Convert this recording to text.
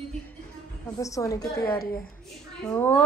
अब बस सोने की तैयारी है। ओ।